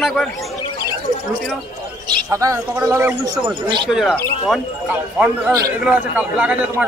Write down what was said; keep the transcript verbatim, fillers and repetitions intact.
একবার লুটিনো। সাদা ককাটেল হবে উনিশশো করে। উনিশশো জোড়া। ফন? ফন এগুলো আছে, ব্ল্যাক আছে তোমার।